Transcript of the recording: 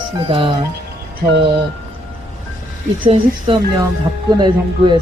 저 2013년 박근혜 정부에서.